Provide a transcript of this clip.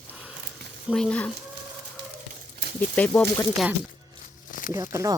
หน่วยงาม บิดไปบ่มกันจ้ะ เดี๋ยวกระรอก